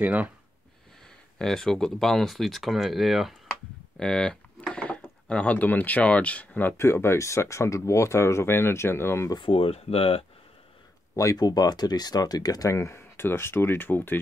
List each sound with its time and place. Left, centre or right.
0.0 s speech: centre
1.4 s speech: centre
4.0 s speech: centre
6.8 s speech: left
11.1 s speech: left
12.7 s speech: left